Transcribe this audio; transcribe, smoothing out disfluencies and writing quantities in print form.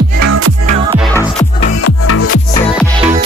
It all belongs to the other side.